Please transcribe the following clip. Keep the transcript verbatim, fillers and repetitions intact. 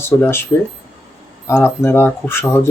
চলে আসবে। আর আপনারা খুব সহজে।